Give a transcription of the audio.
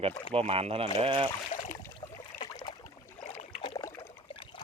ก็บ่หมานเท่านั้นแหล้ว